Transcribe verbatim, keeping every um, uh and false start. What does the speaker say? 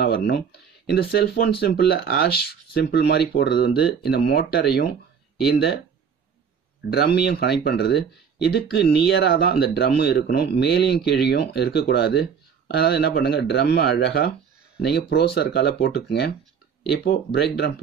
வரணும். இந்த cellphone சிம்பிளில் ash simple மாதிரி போடுறது வந்து இந்த மோட்டரையும் இந்த ட்ரம்மையும் கனெக்ட் பண்ணுறது. இதுக்கு நியராக தான் இந்த ட்ரம்மு இருக்கணும், மேலேயும் கீழேயும் இருக்கக்கூடாது. அதனால் என்ன பண்ணுங்கள், ட்ரம்மை அழகாக நீங்கள் ப்ரோ சர்க்கால போட்டுக்குங்க. இப்போது பிரேக் ட்ரம்.